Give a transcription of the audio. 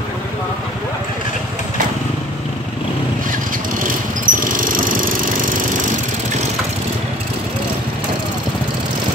(no speech)